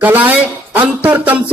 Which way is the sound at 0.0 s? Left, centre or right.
Right.